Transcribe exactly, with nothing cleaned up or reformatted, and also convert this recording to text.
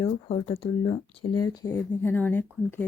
Photo তুললো, ছেলে খেয়ে এখানে অনেকক্ষণ খেয়ে।